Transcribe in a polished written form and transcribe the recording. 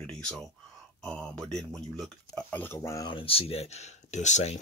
So, but then when you look, I look around and see that the same.